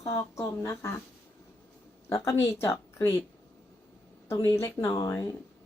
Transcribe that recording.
คอกลมนะคะ แล้วก็มีเจาะกรีด ตรงนี้เล็กน้อย